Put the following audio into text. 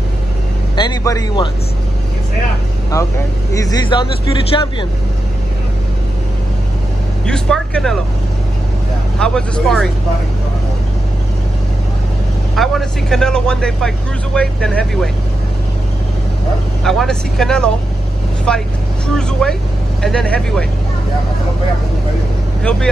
Anybody he wants. Quien sea. Okay. He's the undisputed champion. You sparred Canelo. Yeah. How was the sparring? I want to see Canelo one day fight cruiserweight, then heavyweight. Huh? I want to see Canelo fight cruiserweight and then heavyweight. Yeah, Canelo pelea como un heavyweight. He'll be